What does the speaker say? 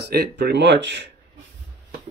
That's it pretty much.